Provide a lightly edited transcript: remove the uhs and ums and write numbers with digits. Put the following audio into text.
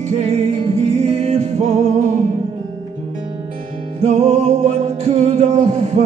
Came here for. No one could offer.